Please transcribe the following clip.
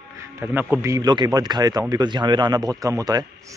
पहले मैं आपको बी ब्लॉक एक बार दिखा देता हूँ, because यहाँ मेरा आना बहुत कम होता है।